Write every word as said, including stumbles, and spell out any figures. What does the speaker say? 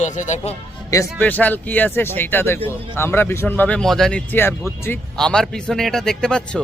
আছে দেখো, স্পেশাল কি আছে সেইটা দেখবো। আমরা ভীষণভাবে মজা নিচ্ছি আর ঘুরছি। আমার পিছনে এটা দেখতে পাচ্ছ?